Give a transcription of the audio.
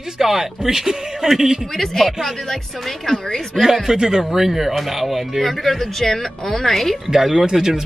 We just ate probably like so many calories. We got put through the ringer on that one, dude. We have to go to the gym all night. Guys, we went to the gym this